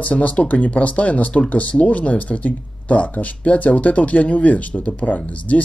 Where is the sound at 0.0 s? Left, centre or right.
Left.